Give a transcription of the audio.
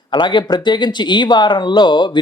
అలాగే ప్రత్యేకించి ఈ వారంలో